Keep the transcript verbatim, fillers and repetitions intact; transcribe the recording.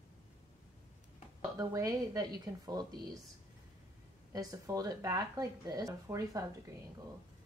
The way that you can fold these is to fold it back like this, at a forty-five degree angle.